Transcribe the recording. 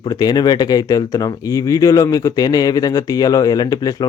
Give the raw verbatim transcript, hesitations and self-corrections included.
ఇప్పుడు తేనె వేటకి అయితే వెళ్తున్నాం. ఈ వీడియోలో మీకు తేనె ఏ విధంగా తీయాలో, ఎలాంటి ప్లేస్లో.